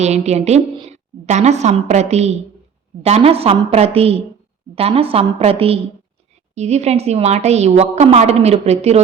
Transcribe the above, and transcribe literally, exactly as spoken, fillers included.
ఏంటి అంటే ధన సంప్రతి, ధన సంప్రతి, ధన సంప్రతి. ఇది ఫ్రెండ్స్ ఈ మాట. ఈ ఒక్క మాటని మీరు ప్రతిరోజు.